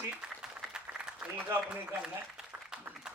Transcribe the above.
உங்களுக்காக பண்ணியிருக்காங்க.